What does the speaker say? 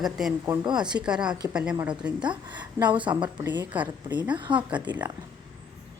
ಆಗುತ್ತೆ ಅಂದ್ಕೊಂಡು ಹಸಿ ಖಾರ ಹಾಕಿ ಪಲ್ಯ ಮಾಡೋದ್ರಿಂದ ನಾವು ಸಾಂಬಾರು ಪುಡಿ, ಖಾರದ ಪುಡಿನ ಹಾಕೋದಿಲ್ಲ.